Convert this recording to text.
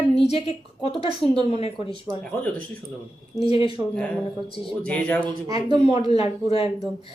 নিজেকে কতটা সুন্দর মনে করিস বল? এখন যথেষ্ট সুন্দর মনে করি। নিজেকে সুন্দর মনে করছিস? ও যে যা বলছে বলুক। একদম মডেলার পুরো একদম।